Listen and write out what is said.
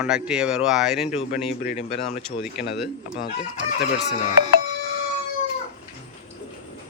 Contact ചെയ്യുക. വെറും 1000 രൂപയാണ് ഈ ബ്രീഡിംഗ് പെയർ നമ്മൾ ചോദിക്കുന്നത്. അപ്പോൾ നമുക്ക് അടുത്ത ബേഡ്സിനെ കാണാം.